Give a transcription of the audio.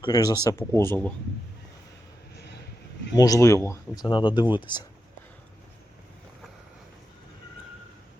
Скоріше за все, по кузову. Можливо, це треба дивитися.